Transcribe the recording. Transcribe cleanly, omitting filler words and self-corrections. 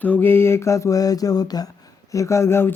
चौघीही एकाच वयाच्या होत्या. एकाच गावच्या.